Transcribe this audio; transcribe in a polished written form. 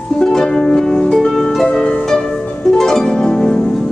(no speech)